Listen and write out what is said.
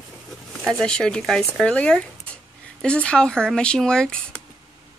As I showed you guys earlier. This is how her machine works.